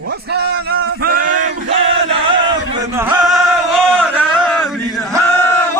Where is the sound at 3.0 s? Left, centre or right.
Centre.